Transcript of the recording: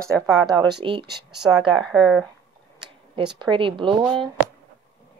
They're $5 each. So I got her this pretty blue one.